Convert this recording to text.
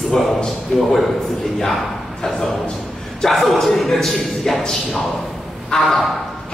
会轰击，因为会有一次偏压产生轰击。假设我今天里面的气体是氧气好了，阿港。